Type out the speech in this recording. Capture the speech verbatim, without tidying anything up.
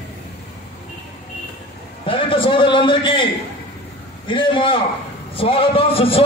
దళిత సోదరులందరికీ ఇదే మా స్వాగతం, సుస్వాగతం.